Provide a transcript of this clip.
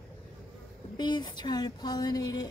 The bees try to pollinate it.